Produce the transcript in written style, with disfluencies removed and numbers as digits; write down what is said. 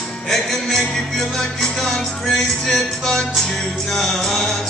It can make you feel like you've gone crazy, but you've not.